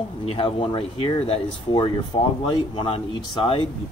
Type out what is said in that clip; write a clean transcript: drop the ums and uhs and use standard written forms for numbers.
And you have one right here that is for your fog light, one on each side. You